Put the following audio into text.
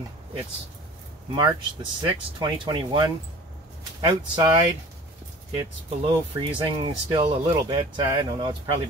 It's March the 6th, 2021. Outside, it's below freezing still a little bit. I don't know, it's probably